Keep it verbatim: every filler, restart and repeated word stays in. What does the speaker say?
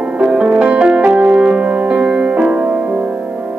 (no speech)